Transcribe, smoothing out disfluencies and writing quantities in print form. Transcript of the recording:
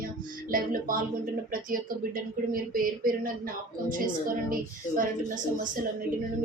లైవ్లో పాల్గొంటున్న ప్రతి ఒక్క బిడ్డను కూడా మీరు పేరు పేరున జ్ఞాపకం చేసుకోనండి. వారి సమస్యలన్నిటి నుండి.